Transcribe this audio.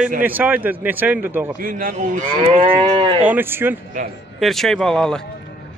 Neçə aydır, neçə gündür doğub? Gündən 13 13 gün. Bəli. Erkək balalı.